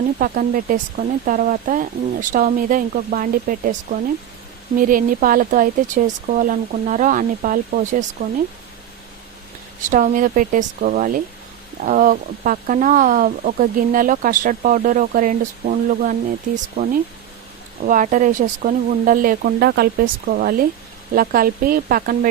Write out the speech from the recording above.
పక్కన పెట్టేసుకొని తర్వాత స్టవ్ మీద ఇంకొక బాండి పెట్టేసుకొని మీరు ఎన్ని పాలతో అయితే చేసుకోవాలనుకున్నారో అన్ని పాలు పోసేసుకొని స్టవ్ మీద పెట్టేసుకోవాలి. పక్కన ఒక గిన్నెలో కస్టర్డ్ పౌడర్ ఒక 2 స్పూన్లు కానీ తీసుకొని వాటర్ వేసేసుకొని ఉండలు లేకుండా కలిపేసుకోవాలి. అలా కలిపి పక్కన.